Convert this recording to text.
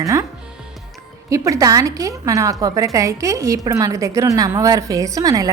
ఇప్పుడు దానికి మనం ఆ కొబ్బరికాయకి ఇప్పుడు మన దగ్గర ఉన్న అమ్మవారి ఫేస్ మనం ఇలా